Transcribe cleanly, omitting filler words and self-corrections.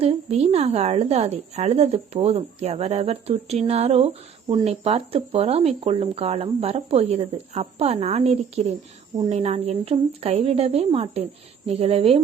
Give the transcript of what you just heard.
வீணாக அழுதாதே, அழுதது போதும். எவரெவர் தூற்றினாரோ உன்னை பார்த்து பொறாமை கொள்ளும் காலம் வரப்போகிறது. அப்பா நான் இருக்கிறேன். உன்னை நான் என்றும் கைவிடவே மாட்டேன். நிகழவே.